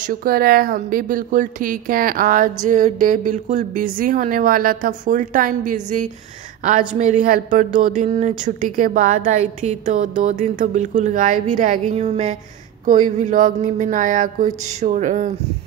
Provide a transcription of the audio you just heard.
शुक्र है, हम भी बिल्कुल ठीक हैं। आज डे बिल्कुल बिज़ी होने वाला था, full time busy. आज मेरी हेल्पर 2 दिन छुट्टी के बाद आई थी, तो 2 दिन तो बिल्कुल गायब ही रह गई हूँ मैं। कोई व्लॉग नहीं बनाया, कुछ।